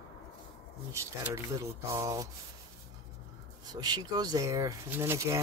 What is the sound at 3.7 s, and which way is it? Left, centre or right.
Speech, centre.